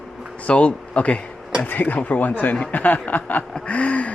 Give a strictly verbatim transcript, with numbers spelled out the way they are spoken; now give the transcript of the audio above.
Sold? Okay, I take that for one twenty.